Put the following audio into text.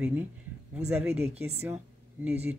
Vous avez des questions, n'hésitez.